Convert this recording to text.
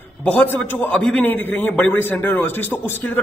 बहुत से बच्चों को अभी भी नहीं दिख रही हैं बड़ी बड़ी सेंट्रल यूनिवर्सिटीज, तो उसके लिए तो।